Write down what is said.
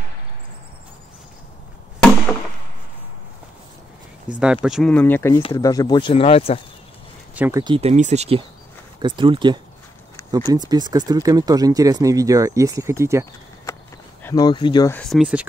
Не знаю почему, но мне канистры даже больше нравятся, чем какие-то мисочки, кастрюльки. Но, в принципе, с кастрюльками тоже интересные видео. Если хотите новых видео с мисочками.